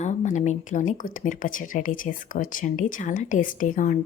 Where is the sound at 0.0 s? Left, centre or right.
Left.